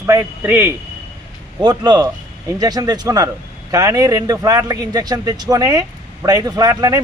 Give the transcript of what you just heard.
3 కోర్టులో ఇంజక్షన్ తెచ్చుకున్నారు. కానీ 2 ఫ్లాట్లకి ఇంజక్షన్ తెచ్చుకొని ఇప్పుడు 5 ఫ్లాట్లని.